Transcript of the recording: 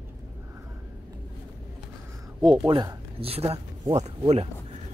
О, Оля, иди сюда. Вот, Оля.